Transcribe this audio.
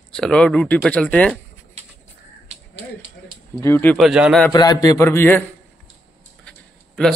चलो ड्यूटी पे चलते हैं, ड्यूटी पर जाना है, फिर आज पेपर भी है। प्लस।